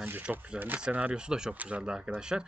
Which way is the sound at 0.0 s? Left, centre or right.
Right.